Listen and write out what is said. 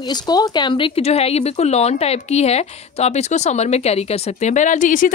इसको कैम्ब्रिक जो है ये बिल्कुल लॉन टाइप की है, तो आप इसको समर में कैरी कर सकते हैं। बहरहाल जी इसी।